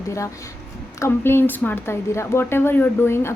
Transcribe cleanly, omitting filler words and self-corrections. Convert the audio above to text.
ಇದ್ದೀರಾ, ಕಂಪ್ಲೇಂಟ್ಸ್ ಮಾಡ್ತಾ ಇದ್ದೀರಾ, whatever you are doing.